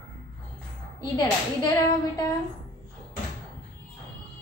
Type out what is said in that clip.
इधर आओ, इधर आओ बेटा।